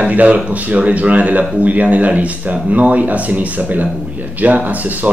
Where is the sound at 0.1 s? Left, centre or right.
Right.